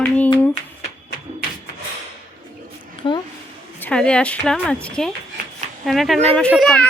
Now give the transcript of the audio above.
Morning. ছাদে আসলাম আজকে। রান্না টান্না আমার সব।